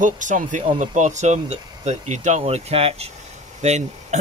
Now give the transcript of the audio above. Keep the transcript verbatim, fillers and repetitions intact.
Hook something on the bottom that, that you don't want to catch, then